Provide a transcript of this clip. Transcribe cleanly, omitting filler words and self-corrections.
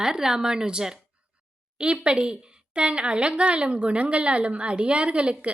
ராமானுஜர். இப்படி தன் அழகாலும் குணங்களாலும் அடியார்களுக்கு